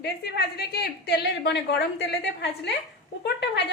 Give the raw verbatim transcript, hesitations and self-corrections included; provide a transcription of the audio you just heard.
বেশি ভাজলে কি তেলের মানে গরম তেলেতে ভাজলে উপরটা ভাজা।